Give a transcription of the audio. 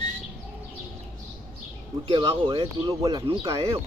Uy, qué vago, ¿eh? Tú no vuelas nunca, ¿eh?